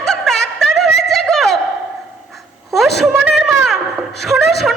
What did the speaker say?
একদম ডাক্তার হয়েছে গো। ও সুমনের মা, শোনো শোনো।